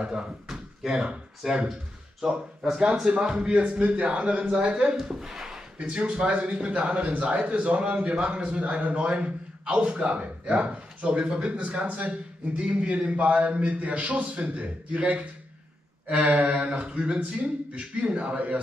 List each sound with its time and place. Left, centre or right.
0.0 s a man's voice: right
0.5 s a sound: centre
1.4 s speech: centre
3.3 s a man's voice: right
4.9 s speech: centre
6.0 s a man's voice: right
11.4 s a man's voice: right